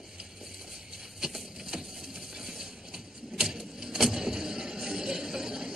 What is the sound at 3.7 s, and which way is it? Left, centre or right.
Vehicle, centre.